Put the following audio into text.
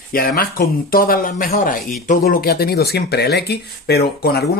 Y además con todas las mejoras y todo lo que ha tenido siempre el X, pero con algunos